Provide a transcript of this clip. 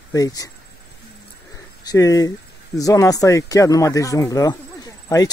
Pe aici. Și zona asta e chiar numai de junglă. Aici.